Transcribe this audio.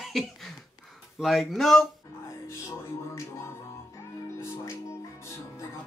Like, nope. I ask shorty what I'm doing wrong. It's like, she don't think I.